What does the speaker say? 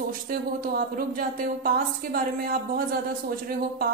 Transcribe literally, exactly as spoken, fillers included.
सोचते हो तो आप रुक जाते हो। पास्ट के बारे में आप बहुत ज्यादा सोच रहे हो।